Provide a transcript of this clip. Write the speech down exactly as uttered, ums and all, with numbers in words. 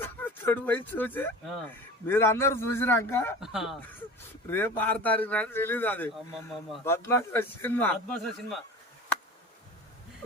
తోడు పోయి చూసి ఆ. మీరు అందరు చూసినాక ఆ. రేపు ఆరు తారీఖు నాడు రిలీజ్ అది. అమ్మమ్మమ్మ. బద్మాష్ సినిమా. పద్మాసుర సినిమా.